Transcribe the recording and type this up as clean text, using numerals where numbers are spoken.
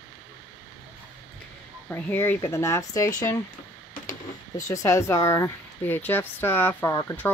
Right here, you've got the Navstation. This just has our VHF stuff, our control